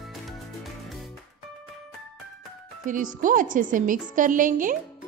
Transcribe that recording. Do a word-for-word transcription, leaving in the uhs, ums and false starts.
फिर इसको अच्छे से मिक्स कर लेंगे।